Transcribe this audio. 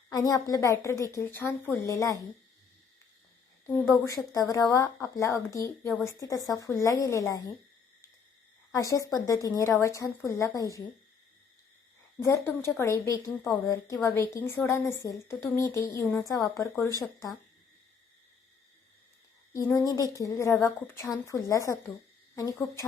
आणि आपलं बॅटर देखील छान फुललेलं आहे. तुम्ही बघू शकता, रवा आपला अगदी व्यवस्थित असा फुलला गेलेला आहे. अशाच पद्धतीने रवा छान फुलला पाहिजे. जर तुमच्याकडे बेकिंग पावडर किंवा बेकिंग सोडा नसेल तर तुम्ही इथे इनोचा वापर करू शकता. इनोनी देखील रवा खूप छान फुलला जातो आणि खूप छान.